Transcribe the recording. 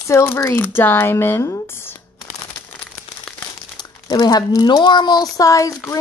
Silvery diamond. Then we have normal size.